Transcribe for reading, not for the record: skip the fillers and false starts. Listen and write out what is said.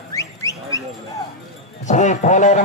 Shri Poleramma.